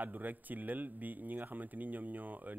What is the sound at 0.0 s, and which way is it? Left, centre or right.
Speech, right.